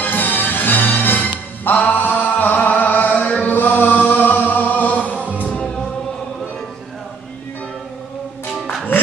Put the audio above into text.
I love.